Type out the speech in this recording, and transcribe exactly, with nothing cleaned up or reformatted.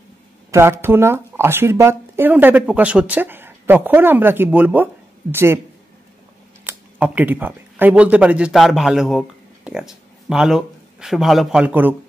প্রার্থনা, আশীর্বাদ এরকম টাইপের প্রকাশ হচ্ছে, তখন আমরা কি বলবো যে অপটেটিভ হবে। আমি বলতে পারি যে তার ভালো হোক, ঠিক আছে, ভালো, সে ভালো ফল করুক।